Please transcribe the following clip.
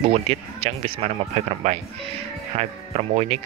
4ទៀតអញ្ចឹងវាស្មើនឹង28ហើយ6នេះ។